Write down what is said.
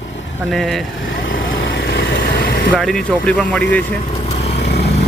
અને ગાડીની ચોપડી પણ મળી ગઈ છે.